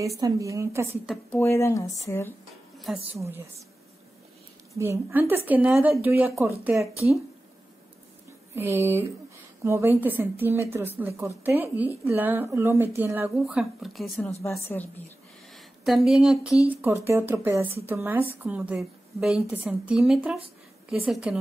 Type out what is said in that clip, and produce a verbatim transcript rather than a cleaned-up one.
También en casita puedan hacer las suyas. Bien, antes que nada yo ya corté aquí, eh, como veinte centímetros le corté y la, lo metí en la aguja porque eso nos va a servir. También aquí corté otro pedacito más, como de veinte centímetros, que es el que nos